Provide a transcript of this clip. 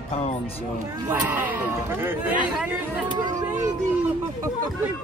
Pounds. So. Wow.